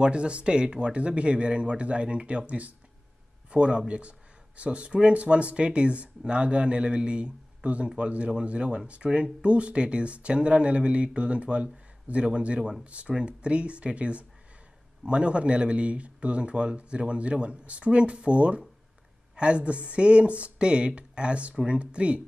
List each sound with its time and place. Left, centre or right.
0.0 s speech: right